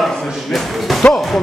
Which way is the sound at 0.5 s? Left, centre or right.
Centre.